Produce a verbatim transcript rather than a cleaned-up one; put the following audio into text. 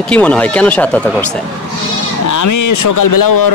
কি মনে হয় কেন সে আত্মহত্যা করছে? আমি সকালবেলা ওর।